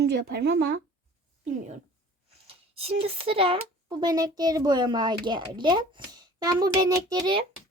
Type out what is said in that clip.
Yaparım ama bilmiyorum. Şimdi sıra bu benekleri boyamaya geldi. Ben bu benekleri